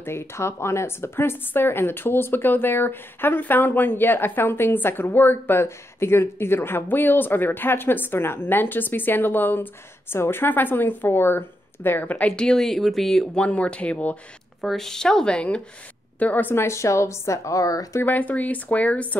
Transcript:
With a top on it, so the printer sits there and the tools would go there. Haven't found one yet. I found things that could work, but they either don't have wheels or they're attachments, so they're not meant to just be standalones. So we're trying to find something for there, but ideally it would be one more table. For shelving, there are some nice shelves that are 3x3 squares, so